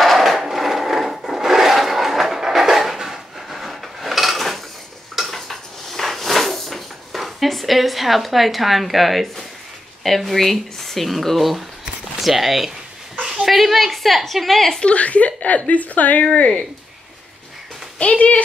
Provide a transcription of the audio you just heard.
This is how playtime goes every single day. Freddie makes such a mess. Look at this playroom. It